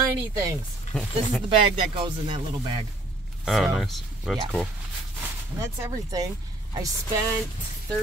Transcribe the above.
Tiny things. This is the bag that goes in that little bag. Oh, nice. That's cool. And that's everything. I spent